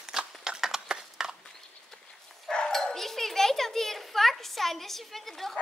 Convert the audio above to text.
Wifi weet dat hier de varkens zijn, dus ze vindt het nog